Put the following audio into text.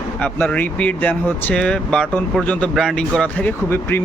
আপনার রিপিট দেন হচ্ছে বাটন পর্যন্ত ব্র্যান্ডিং করা থাকে, খুবই প্রিমিয়াম।